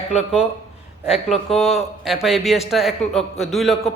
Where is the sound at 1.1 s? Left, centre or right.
Centre.